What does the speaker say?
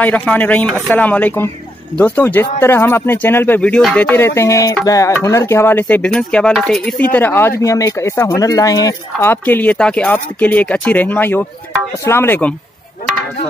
अस्सलाम वालेकुम। दोस्तों, जिस तरह हम अपने चैनल पर वीडियोस देते रहते हैं हुनर के हवाले से, बिजनेस के हवाले से, इसी तरह आज भी हम एक ऐसा हुनर लाए हैं आपके लिए, ताकि आपके लिए एक अच्छी रहनुमाई हो। अस्सलाम वालेकुम।